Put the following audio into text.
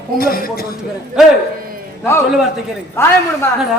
பொம்பளை போட்டு வந்துட்டுக்கிறேன். ஏய், நான் சொல்ல வார்த்தை கேளு. வாய மூடுமா. என்னடா?